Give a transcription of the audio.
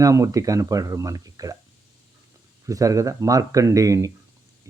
దక్షిణామూర్తి కనపడరు మనకి ఇక్కడ. చూసారు కదా మార్కండేయుని.